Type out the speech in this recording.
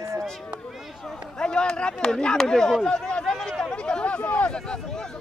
Peligro de gol.